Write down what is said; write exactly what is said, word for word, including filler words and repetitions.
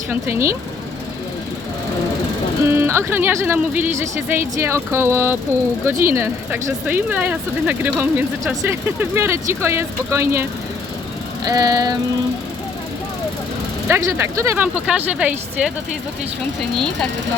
Świątyni. Mm, Ochroniarze nam mówili, że się zejdzie około pół godziny. Także stoimy, a ja sobie nagrywam w międzyczasie. W miarę cicho jest, spokojnie. Em, Także tak, tutaj Wam pokażę wejście do tej Złotej Świątyni. Tak wygląda.